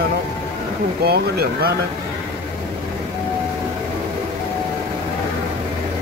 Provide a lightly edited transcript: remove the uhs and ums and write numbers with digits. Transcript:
Nó không có cái điểm ra đây.